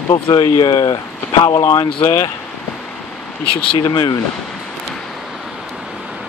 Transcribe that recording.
Above the power lines there, you should see the moon.